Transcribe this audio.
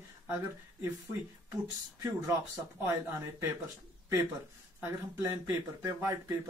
अगर if we put few drops of oil on a paper, अगर हम plane paper पे, white paper.